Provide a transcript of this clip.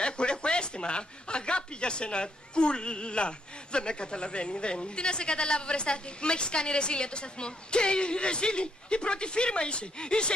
Έχω αίσθημα, αγάπη για σένα, κούλα. Δεν με καταλαβαίνει, δεν. Τι να σε καταλάβω, βρε Στάθη, με έχεις κάνει ρεζίλη από το σταθμό. Και η ρεζίλη, η πρώτη φίρμα είσαι. Είσαι.